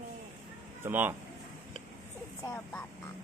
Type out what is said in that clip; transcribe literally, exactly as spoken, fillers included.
什么？是爸爸。